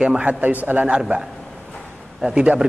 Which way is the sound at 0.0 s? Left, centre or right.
Right.